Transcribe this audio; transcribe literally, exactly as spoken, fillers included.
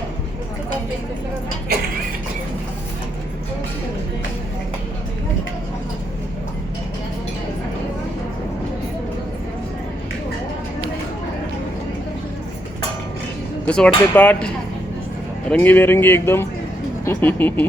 कसं वाटतंय ताट? रंगीबेरंगी एकदम.